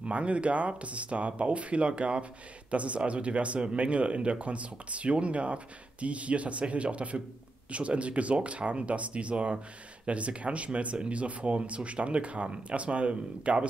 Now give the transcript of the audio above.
Mangel gab, dass es da Baufehler gab, dass es also diverse Mängel in der Konstruktion gab, die hier tatsächlich auch dafür schlussendlich gesorgt haben, dass diese Kernschmelze in dieser Form zustande kam. Erstmal gab es